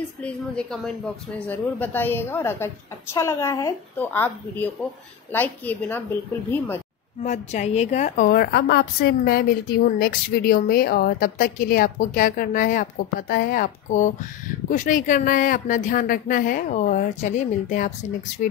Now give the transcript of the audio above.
Please मुझे comment box में ज़रूर बताइएगा। और अगर अच्छा लगा है तो आप वीडियो को लाइक किए बिना बिल्कुल भी मत जाइएगा। और अब आपसे मैं मिलती हूँ नेक्स्ट वीडियो में, और तब तक के लिए आपको क्या करना है आपको पता है, आपको कुछ नहीं करना है, अपना ध्यान रखना है। और चलिए मिलते हैं आपसे नेक्स्ट वीडियो।